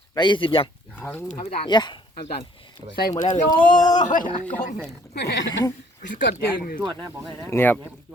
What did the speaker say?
ได้20ยัง ครับอาจารย์ เย้ ครับอาจารย์แซงหมดแล้วเลย กดจริง จวดนะบอกให้นะ เนี่ยครับ